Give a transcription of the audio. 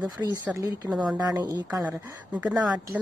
ഇത് ഫ്രീസറിൽ ഇരിക്കുന്നത് കൊണ്ടാണ് ഈ കളർ. നിങ്ങൾക്ക് നാട്ടിൽ.